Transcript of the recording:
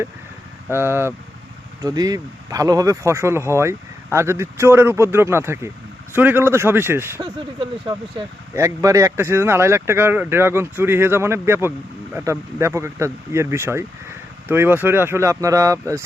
যদি ভালোভাবে ফসল হয় আর যদি চোরের উপদ্রব না থাকে, চুরি করলে তো সবই শেষ। চুরি করলে সবই শেষ। একবারে একটা সিজনে 2.5 লাখ টাকার ড্রাগন চুরি হয়ে যাওয়া মানে ব্যাপক একটা ইয়ের বিষয়। তো এই বছরে আসলে আপনারা।